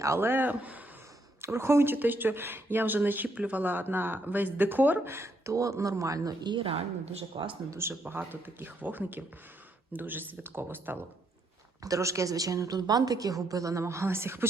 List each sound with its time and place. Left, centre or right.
0.0 s a woman's voice: right
0.3 s speech: right
1.4 s speech: right
7.3 s speech: right
8.0 s speech: right
11.8 s a woman's voice: right